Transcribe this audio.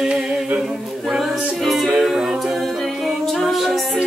Even when the snow lay round and round.